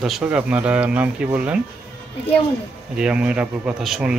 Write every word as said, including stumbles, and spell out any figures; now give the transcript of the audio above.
দর্শক, আপনারা নাম কি বললেন? রিয়া মনির। রিয়া মনির আপুর কথা শুনলেন।